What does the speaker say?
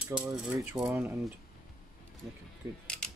Go over each one and make a good.